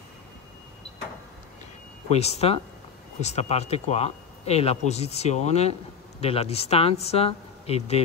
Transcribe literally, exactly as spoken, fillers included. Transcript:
Questa, questa parte qua è la posizione della distanza e del